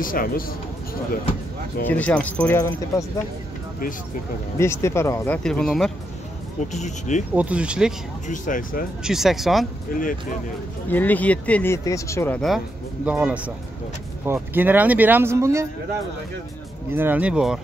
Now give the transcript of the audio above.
Kelishamiz ustida. Kelishamiz. 4,5 tepasida? 5 tepadan. 5 teparoqda. Telefon nomer? 33lik. 33lik. 380. 380. 57 57. 57 57 ga chiqishaveradi, xudo xohlasa. Xo'p, generalni beramizmi bunga? Beramiz aka. Generalni bor.